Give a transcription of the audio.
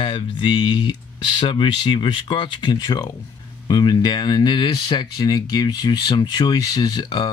Have the subreceiver squelch control. Moving down into this section, it gives you some choices